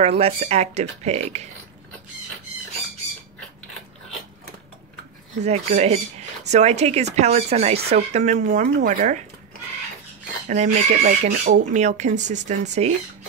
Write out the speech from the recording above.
A less active pig. Is that good? So I take his pellets and I soak them in warm water, and I make it like an oatmeal consistency.